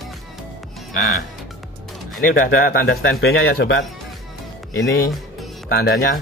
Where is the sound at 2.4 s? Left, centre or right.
Left.